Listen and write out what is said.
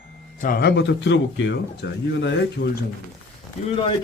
자, 한번 더 들어볼게요. 자, 이은하의 겨울정부. 이은하의.